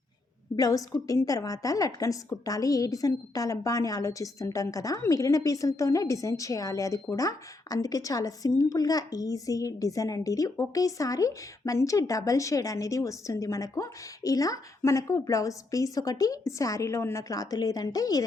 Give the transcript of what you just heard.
Blouse కుట్టిన తర్వాత లట్కన్స్ కుట్టాలి, ఏ డిజైన్ కుట్టాలబ్బా అని ఆలోచిస్తుంటాం కదా. మిగిలిన పీసులతోనే డిజైన్ చేయాలి అది కూడా. అందుకే చాలా సింపుల్గా ఈజీ డిజైన్ అండి ఇది. ఒకేసారి మంచి డబల్ షేడ్ అనేది వస్తుంది మనకు. ఇలా మనకు బ్లౌజ్ పీస్ ఒకటి, శారీలో ఉన్న క్లాత్ లేదంటే.